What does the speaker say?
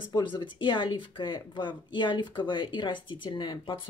Использовать и оливковое, и растительное.